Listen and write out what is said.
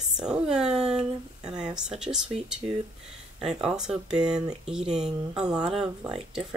So good, and I have such a sweet tooth, and I've also been eating a lot of like different